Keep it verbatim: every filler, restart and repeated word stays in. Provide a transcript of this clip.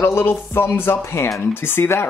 A little thumbs up hand. You see that?